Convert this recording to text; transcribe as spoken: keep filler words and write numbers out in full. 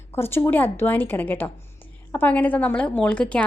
കുറച്ചും കൂടി അധ്വാനിക്കണം കേട്ടോ. അപ്പോൾ അങ്ങനെ നമ്മൾ മോൾക്ക്.